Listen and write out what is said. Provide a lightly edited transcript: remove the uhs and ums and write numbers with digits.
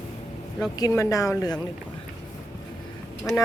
เรากินมะนาวเหลืองดีกว่า มะนาว